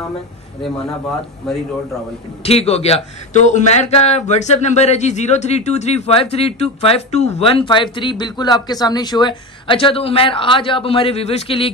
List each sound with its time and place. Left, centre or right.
1.4 s a man's voice: centre
2.4 s speech: left